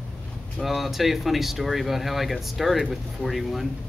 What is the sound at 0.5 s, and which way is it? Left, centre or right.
A man's voice, centre.